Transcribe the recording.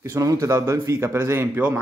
che sono venute dal Benfica, per esempio, ma